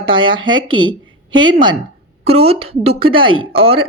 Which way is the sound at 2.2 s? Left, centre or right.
Right.